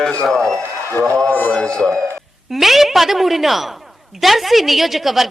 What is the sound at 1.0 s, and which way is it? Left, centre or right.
Speech, right.